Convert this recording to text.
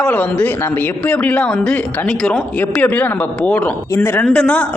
வந்து நம்ம எப்படிலாம் வந்து கணிக்கிறோம், எப்படிலாம் நம்ம போடுறோம், இந்த ரெண்டும் தான்.